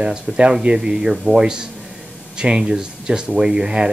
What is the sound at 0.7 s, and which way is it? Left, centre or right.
Speech, centre.